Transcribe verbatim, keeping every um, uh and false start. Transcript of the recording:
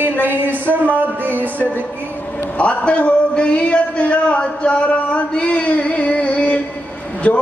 नहीं समाधि सिद्ध की हद हो गई अत्याचारां दी। जो।